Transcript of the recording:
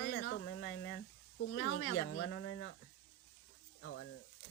แม่ต้มใหม่ๆแม่น ปรุงแล้วแม่ เอียงว่าเนาะเนาะเอาอัน